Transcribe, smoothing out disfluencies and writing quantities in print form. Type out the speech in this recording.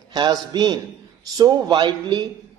Has been so widely.